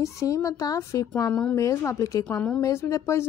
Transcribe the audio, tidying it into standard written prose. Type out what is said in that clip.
Em cima, tá? Fiz com a mão mesmo, apliquei com a mão mesmo e depois